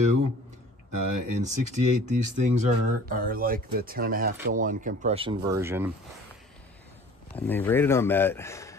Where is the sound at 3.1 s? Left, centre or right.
Right; by 5.9 s centre.